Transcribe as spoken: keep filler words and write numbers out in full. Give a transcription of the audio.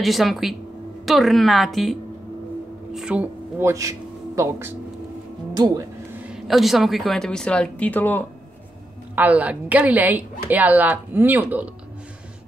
Oggi siamo qui tornati su Watch Dogs due. E oggi siamo qui, come avete visto dal titolo, alla Galilei e alla Newdle.